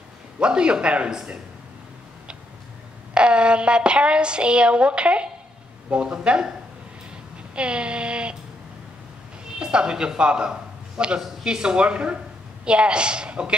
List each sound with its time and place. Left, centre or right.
0.4 s a woman's voice: right
3.2 s a woman's voice: right
7.5 s a woman's voice: right
9.6 s a man's voice: right